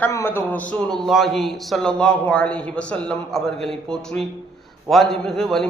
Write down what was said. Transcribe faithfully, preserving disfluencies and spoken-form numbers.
முஹம்மது ரசூலுல்லாஹி ஸல்லல்லாஹு அலைஹி வஸல்லம் அவர்களை போற்றி, வாஞ்சிமிகு வலி.